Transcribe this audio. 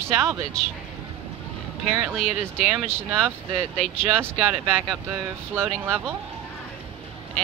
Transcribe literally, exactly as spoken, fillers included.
Salvage. Apparently it is damaged enough that they just got it back up to floating level.